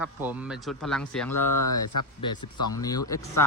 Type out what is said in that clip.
ครับผมเป็นชุดพลังเสียงเลย sub bass 12 นิ้ว X